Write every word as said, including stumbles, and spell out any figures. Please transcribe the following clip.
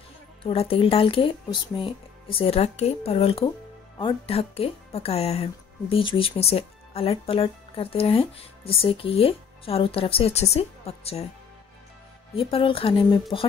थोड़ा तेल डाल के उसमें इसे रख के परवल को और ढक के पकाया है। बीच बीच में इसे अलट पलट करते रहें जिससे कि ये चारों तरफ से अच्छे से पक जाए। ये परवल खाने में बहुत।